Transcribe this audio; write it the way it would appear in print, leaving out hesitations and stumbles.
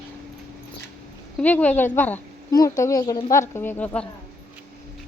वेगवेगळंच भरा, मोठं वेगळं, बारकं वेगळं भरा.